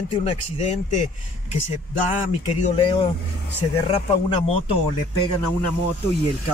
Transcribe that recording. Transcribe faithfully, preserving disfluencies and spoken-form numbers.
Un accidente que se da, mi querido Leo, se derrapa una moto o le pegan a una moto y el